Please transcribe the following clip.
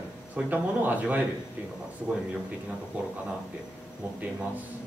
そういったものを味わえるっていうのがすごい魅力的なところかなって思っています。